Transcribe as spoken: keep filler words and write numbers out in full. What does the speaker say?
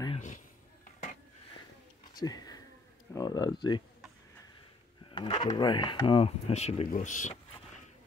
See, oh, that's the, I put right. Oh, actually goes.